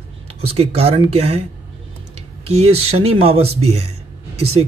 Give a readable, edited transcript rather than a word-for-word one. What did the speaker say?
उसके कारण क्या है कि ये शनि मावस भी है, इसे